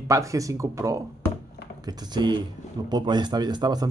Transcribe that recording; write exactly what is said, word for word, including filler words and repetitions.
Pad G cinco Pro, que este sí lo puedo probar, está, está bastante.